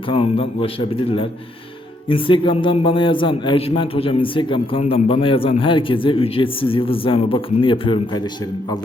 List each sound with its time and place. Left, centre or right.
0.1 s a man's voice: left
2.0 s a man's voice: left